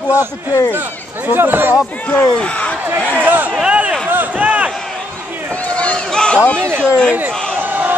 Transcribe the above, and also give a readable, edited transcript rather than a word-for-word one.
Off the cage. Circle off the cage. Hands up. At him. Attack. Off the cage.